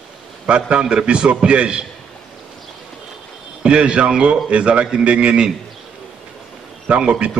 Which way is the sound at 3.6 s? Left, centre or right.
Right.